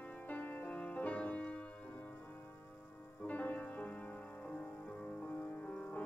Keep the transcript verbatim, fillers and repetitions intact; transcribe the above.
(no speech)